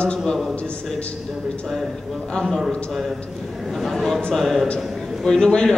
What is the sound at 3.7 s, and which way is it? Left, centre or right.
A man's voice, centre.